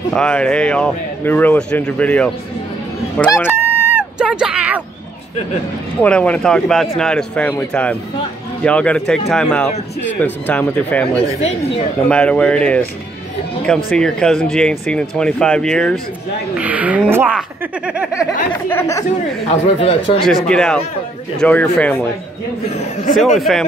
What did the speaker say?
All right, hey y'all, new Realest Ginger video. What I want to talk about tonight is family time. Y'all got to take time out, spend some time with your families, no matter where it is. Come see your cousins you ain't seen in 25 years. Mwah! I was waiting for that turn. Just get out, enjoy your family. It's the only family.